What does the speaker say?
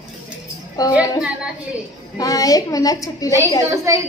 और एक महीना के लिए। हाँ, एक महीना की छुट्टी लेके आई।